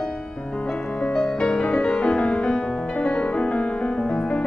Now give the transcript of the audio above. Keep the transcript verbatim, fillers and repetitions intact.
(no speech)